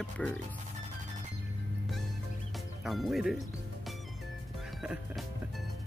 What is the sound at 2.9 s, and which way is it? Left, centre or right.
Speech, centre.